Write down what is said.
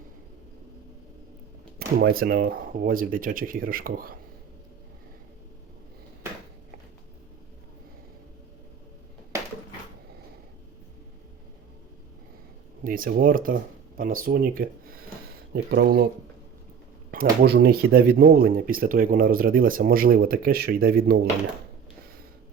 Мається на увазі в дитячих іграшках. Дивіться, Варта, Панасоніки. Як правило, або ж у них йде відновлення після того, як вона розрядилася, можливо таке, що йде відновлення.